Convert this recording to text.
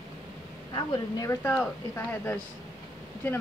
I would have never thought if I had those denim